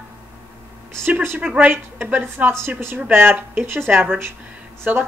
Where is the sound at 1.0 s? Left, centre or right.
Right.